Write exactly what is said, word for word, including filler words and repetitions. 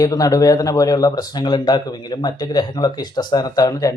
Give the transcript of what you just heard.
കേതു നടുവേദന പോലെയുള്ള പ്രശ്നങ്ങൾ ഉണ്ടാക്കുമെങ്കിലും മറ്റ് ഗ്രഹങ്ങളൊക്കെ ഇഷ്ടസ്ഥാനത്താണ്.